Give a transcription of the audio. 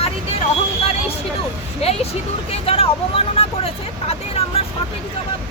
নারীদের অহংকার এই সিঁদুর, এই সিঁদুরকে যারা অবমাননা করেছে তাদের আমরা সঠিক জবাব।